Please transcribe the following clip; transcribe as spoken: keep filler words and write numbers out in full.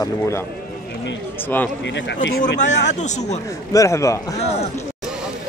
المولى. امين. سلام. دور معايا عاد وصور. مرحبا.